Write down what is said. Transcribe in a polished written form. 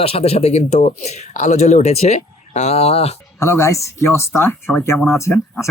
সাথে সাথে কিন্তু আলো জ্বলে উঠেছে। হ্যালো গাইস, কি অবস্থা, সবাই কেমন আছেন? আশা